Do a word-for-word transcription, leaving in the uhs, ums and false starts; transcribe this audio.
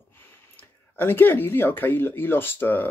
And again, he, okay, he, he lost uh,